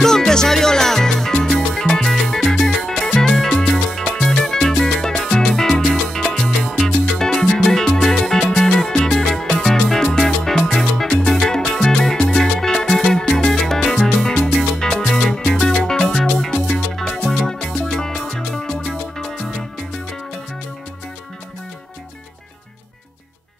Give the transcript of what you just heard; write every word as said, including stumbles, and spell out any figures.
Rompe esa viola.